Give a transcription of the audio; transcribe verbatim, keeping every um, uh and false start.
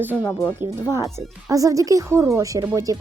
На блоків двадцять. А завдяки хорошій роботі.